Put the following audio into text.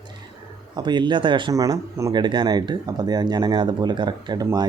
അപ്പോൾ ഇല്ലാത്ത കഷ്ണം വേണം നമുക്ക് എടുക്കാനായിട്ട്. അപ്പോൾ അത് ഞാനങ്ങനെ അതുപോലെ കറക്റ്റായിട്ട്.